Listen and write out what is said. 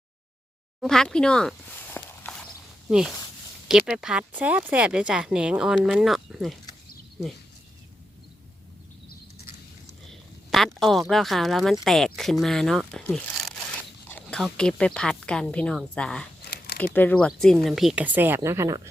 ผักพี่น้อง นี่ เก็บไปผัดแซ่บๆ เลยจ้ะ แหนงอ่อนมันเนาะ นี่ นี่ ตัดออกแล้วค่ะ แล้วมันแตกขึ้นมาเนาะ นี่ เขาเก็บไปผัดกันพี่น้องจ๋า เก็บไปลวกจิ้มน้ำพริกกะแซ่บเนาะค่ะเนาะ